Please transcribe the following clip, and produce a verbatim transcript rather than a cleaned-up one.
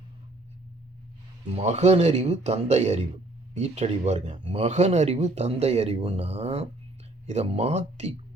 மகனறிவு தந்தை அறிவு. ஈற்றடி பாருங்க, மகன் அறிவு தந்தை அறிவுன்னா இதை மாற்றி.